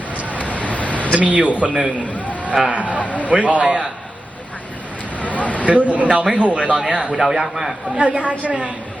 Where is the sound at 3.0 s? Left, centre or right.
Left.